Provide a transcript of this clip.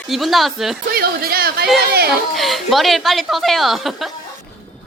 2분 남았음. 손이 너무 느려요. 빨리 빨리. 머리를 빨리 터세요.